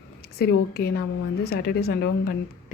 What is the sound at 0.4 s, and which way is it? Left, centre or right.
A woman's voice, left.